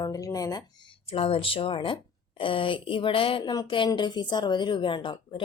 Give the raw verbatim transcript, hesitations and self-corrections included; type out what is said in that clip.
ഗ്രൗണ്ടിലുണ്ടായിരുന്ന flower show ആണ്. ഇവിടെ നമുക്ക് എൻട്രി ഫീസ് അറുപത് രൂപയാണ് കേട്ടോ. ഒരു.